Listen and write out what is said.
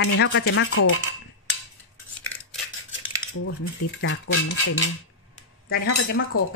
อันนี้เฮาก็จะมาโขลก โอ้ย มันติดจากก้นมันเต็ม จากนี้เฮาก็จะมาโขลก